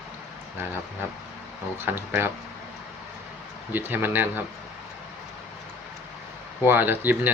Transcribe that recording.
ได้ครับครับเราคันเข้าไปครับ ยึดให้มันแน่นครับ เพราะว่าจะยึดแน่น